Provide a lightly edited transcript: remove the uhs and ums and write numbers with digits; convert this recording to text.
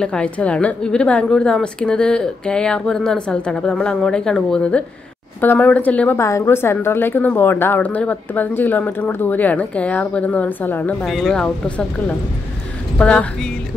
കാഴ്ചകളാണ്. ഇവർ ബാംഗ്ലൂർ താമസിക്കുന്നത് KR പുരം എന്നാണ് സ്ഥലത്താണ്. അപ്പോൾ നമ്മൾ അങ്ങോട്ടേക്കാണ് പോകുന്നത്. അപ്പോൾ നമ്മളിവിടെ ചെല്ലുമ്പോൾ ബാംഗ്ലൂർ സെൻട്രലിലേക്കൊന്നും പോകണ്ട, അവിടെ നിന്ന് ഒരു 10-15 കിലോമീറ്ററും കൂടെ ദൂരെയാണ്. KR പുരം എന്ന് പറയുന്ന സ്ഥലമാണ്, ബാംഗ്ലൂർ ഔട്ടർ സർക്കിളിലാണ്. അപ്പോൾ അതാ.